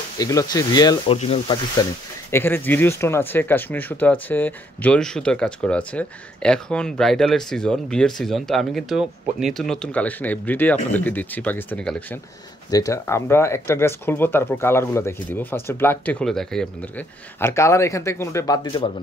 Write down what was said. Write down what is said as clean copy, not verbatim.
এগুলো হচ্ছে real original Pakistani. এখানে জিরো স্টোন আছে, কাশ্মীর সুতো আছে, জরি সুতোর কাজ করা আছে। এখন ব্রাইডালের সিজন, বিয়ের সিজন, তো আমি কিন্তু নিত্য নতুন কালেকশন এভরিডে আপনাদেরকে দিচ্ছি পাকিস্তানি কালেকশন। যেটা আমরা একটা ড্রেস খুলবো, তারপর কালারগুলো দেখিয়ে দিব। ফার্স্টে ব্ল্যাকটা খুলে দেখাই আপনাদেরকে। আর কালার এখান থেকে কোনোটা বাদ দিতে পারবেন।